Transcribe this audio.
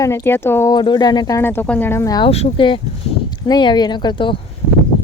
અને ત્યાં તો ડોડાને ટાણે તો કોણ જાણે અમે આવશું કે નહીં આવીએ, નકર તો.